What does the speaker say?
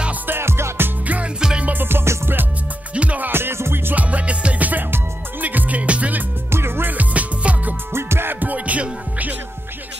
Our staff got guns in they motherfuckers' belt. You know how it is when we drop records, they felt. You niggas can't feel it. We the realest. Fuck 'em. We bad boy killer. Killer.